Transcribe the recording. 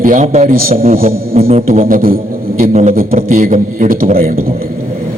വ്യാപാരി സമൂഹം മുന്നോട്ട് വന്നത് എന്നുള്ളത് പ്രത്യേകം എടുത്തു പറയേണ്ടതുണ്ട്.